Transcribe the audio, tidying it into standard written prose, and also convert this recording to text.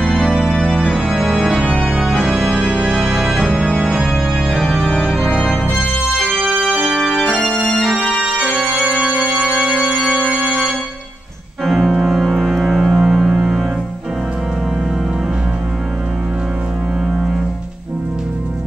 (no speech)